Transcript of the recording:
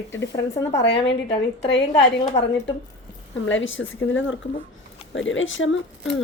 Difference എന്ന് പറയാൻ വേണ്ടിയിട്ടാണ്. ഇത്രയും കാര്യങ്ങൾ പറഞ്ഞിട്ടും നമ്മളെ വിശ്വസിക്കുന്നില്ലെന്ന് ഓർക്കുമ്പോൾ ഒരു വിഷമം.